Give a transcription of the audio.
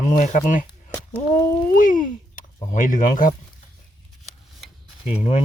หน่วยครับนี่โอ้ยหอยเหลืองครับ สี่หน่วย